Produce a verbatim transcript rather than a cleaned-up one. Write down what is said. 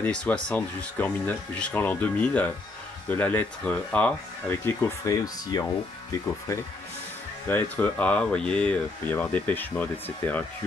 Années soixante jusqu'en jusqu'en l'an deux mille, de la lettre A, avec les coffrets aussi en haut, les coffrets. La lettre A, vous voyez, il peut y avoir Depeche Mode, et cetera.